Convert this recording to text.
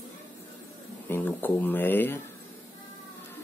Vem no colmeia.